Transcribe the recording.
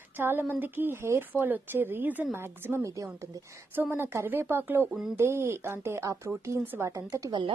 చాలా మందికి hair fall వచ్చే రీజన్ మాక్సిమం ఇదే ఉంటుంది. సో మన కరివేపాకులో ఉండే అంటే ఆ ప్రోటీన్స్ వాటంతటి వల్ల.